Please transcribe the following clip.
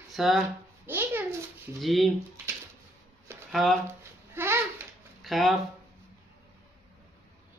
Sa. Jiim. Ha. Kaaf.